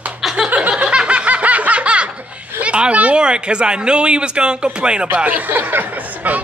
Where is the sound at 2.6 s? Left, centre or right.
Right.